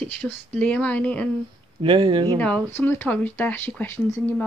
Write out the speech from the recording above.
It's just Liam, ain't it? And Yeah. You know, some of the times they ask you questions and you're